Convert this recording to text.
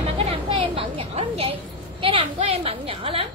Mà cái đầm của em bận nhỏ lắm vậy. Cái đầm của em bận nhỏ lắm.